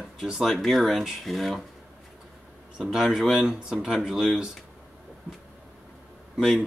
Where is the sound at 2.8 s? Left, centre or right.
Centre.